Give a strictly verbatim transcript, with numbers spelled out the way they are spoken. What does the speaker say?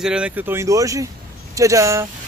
Onde é que eu tô indo hoje? Tchau, tchau!